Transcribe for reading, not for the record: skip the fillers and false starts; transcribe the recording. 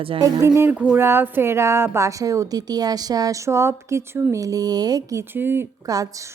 একদিনের ঘোরা ফেরা, বাসায় অতিথি আসা, সব কিছু মিলিয়ে কিছুই কাজ।